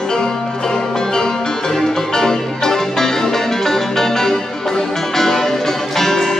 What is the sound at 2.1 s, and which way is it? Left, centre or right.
Music, centre.